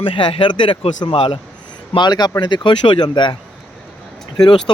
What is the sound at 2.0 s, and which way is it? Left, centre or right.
Speech, left.